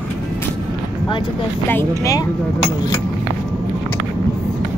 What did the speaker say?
आ चुके हैं फ्लाइट में।